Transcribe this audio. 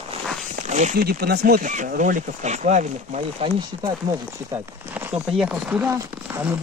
А вот люди понасмотрятся роликов там, Славиных, моих, они считают, могут считать, что приехав сюда, они